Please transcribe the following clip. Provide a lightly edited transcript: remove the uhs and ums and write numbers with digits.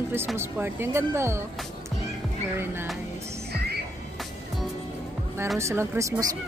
Christmas party. Ang ganda oh. Very nice. Meron silang Christmas.